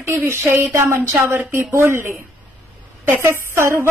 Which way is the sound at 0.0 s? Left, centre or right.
Right.